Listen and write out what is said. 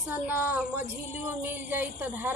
न मझिलियो मिल जाई त धारा।